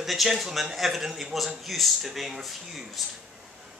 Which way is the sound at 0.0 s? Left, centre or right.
Centre.